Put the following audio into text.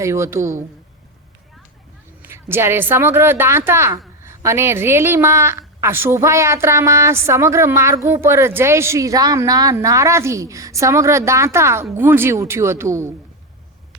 થયું હતું. જ્યારે સમગ્ર દાંતા અને રેલીમાં, આ શોભાયાત્રામાં સમગ્ર માર્ગો પર જય શ્રી રામના નારાથી સમગ્ર દાંતા ગુંજી ઉઠ્યું હતું.